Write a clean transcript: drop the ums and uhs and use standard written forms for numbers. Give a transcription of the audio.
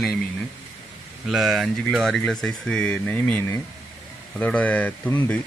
நெய் மீன் இல்லை 5 kilo 6 kilo size நெய் மீன், அதோட துண்டு.